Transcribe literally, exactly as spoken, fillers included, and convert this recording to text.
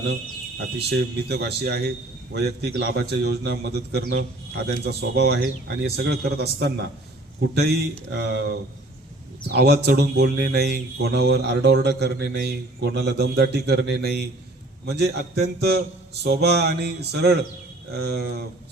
अतिशय मितभाषी आहे. वैयक्तिक लाभाच्या योजना मदत करणं हा त्यांचा स्वभाव आहे आणि हे सगळं करत असताना कुठेही अ, आवाज चढून बोलणे नाही, कोणावर आरडाओरडा करणे नाही, कोणाला दमदाटी करणे नाही. म्हणजे अत्यंत स्वभाव आणि सरळ अ,